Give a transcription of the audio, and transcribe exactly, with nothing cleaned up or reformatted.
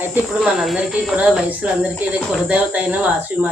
అయితే ఇప్పుడు మనందరికీ కూడా వయసులందరికీ కులదేవత అయిన వాసవి.